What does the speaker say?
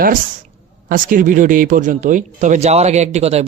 আজকের ভিডিওটি এই পর্যন্তই। তবে যাওয়ার আগে একটি কথাই।